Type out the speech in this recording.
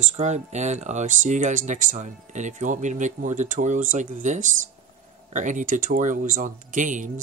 Subscribe, and see you guys next time. And if you want me to make more tutorials like this, or any tutorials on games,